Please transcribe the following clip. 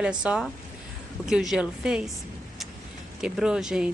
Olha só o que o gelo fez. Quebrou, gente.